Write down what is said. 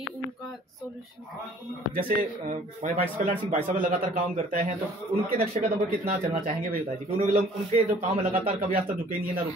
उनका सॉल्यूशन। जैसे हमारे भाई कल्याण सिंह भाई साहब लगातार काम करते हैं, तो उनके नक्शे कदम पर कितना चलना चाहेंगे भाई बताइए कि उनके जो काम है लगातार कभी आज तक झुके नहीं है ना।